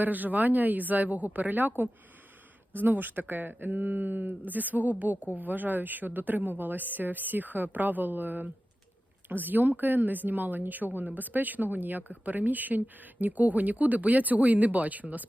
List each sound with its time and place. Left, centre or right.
0.0 s speech: right